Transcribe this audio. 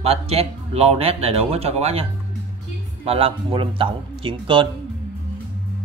Bass chép, low nét đầy đủ hết cho các bác nha. 35 volume tổng, chuyển kênh.